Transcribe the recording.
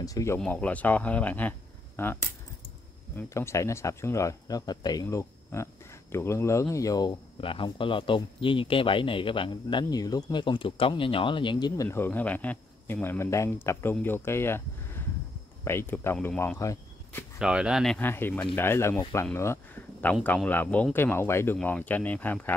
Mình sử dụng một lò xo thôi các bạn ha. Đó, chống sảy nó sập xuống rồi, rất là tiện luôn. Đó. Chuột lớn lớn vô là không có lo tung. Với những cái bẫy này các bạn đánh nhiều lúc mấy con chuột cống nhỏ nhỏ nó vẫn dính bình thường các bạn ha. Nhưng mà mình đang tập trung vô cái bẫy chuột đồng đường mòn thôi. Rồi đó anh em ha, thì mình để lại một lần nữa, tổng cộng là 4 cái mẫu bẫy đường mòn cho anh em tham khảo.